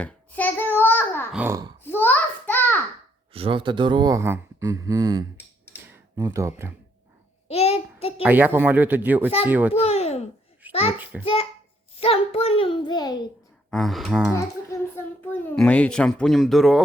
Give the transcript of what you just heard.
Це дорога. О, Жовта. Жовта дорога. Угу. Ну, добре. І таким А я помалюю тоді оці от шампунем. штучки. Це шампунем виють. Ага. Це таким шампунем. Миють шампунем дорогу.